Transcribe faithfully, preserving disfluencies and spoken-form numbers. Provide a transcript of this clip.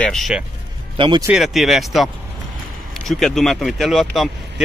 Se. De amúgy félretéve ezt a süket dumát, amit előadtam,